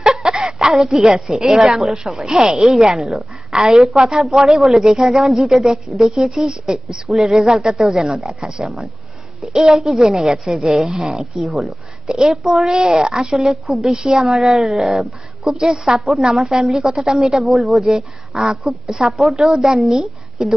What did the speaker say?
তাহলে ঠিক আছে। এই জানলো সবাই। হ্যাঁ, এই জানলো। আর এই কথার পরে বলে যে এখানে যেমন জিতে দেখিয়েছিস, স্কুলের রেজাল্টটাতেও যেন দেখাস এমন। এই আর কি জেনে গেছে যে হ্যাঁ কি হলো। তো এরপরে আসলে খুব বেশি আমার আর খুব যে সাপোর্ট না, আমার ফ্যামিলি কথাটা আমি এটা বলবো যে খুব সাপোর্টও দেননি, কিন্তু।